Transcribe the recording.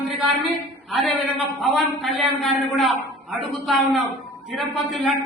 గారిని, అదేవిధంగా పవన్ కళ్యాణ్ గారిని కూడా అడుగుతా ఉన్నాం. తిరుపతి లడ్డు.